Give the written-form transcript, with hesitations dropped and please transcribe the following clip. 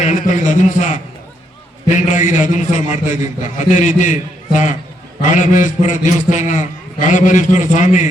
ಅಳುತ್ತಾಗಿದೆ, ಅದನ್ನು ಸಹ ಟೆಂಡರ್ ಆಗಿದೆ, ಅದನ್ನು ಸಹ ಮಾಡ್ತಾ ಇದ್ದೀವಿ ಅಂತ. ಅದೇ ರೀತಿ ಸಹ ಕಾಳಭೈರೇಶ್ವರ ದೇವಸ್ಥಾನ, ಕಾಳಭೈರೇಶ್ವರ ಸ್ವಾಮಿ.